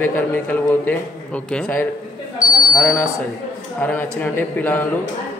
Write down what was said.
Breaker మీదకి పోతే side horn వస్తుంది. హారన్ వచ్చినంటే పిల్లలు.